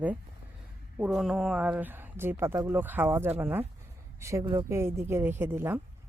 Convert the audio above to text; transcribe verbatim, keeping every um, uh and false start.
পুরনো আর যে পাতাগুলো খাওয়া যাবে না সেগুলোকে এইদিকে রেখে দিলাম।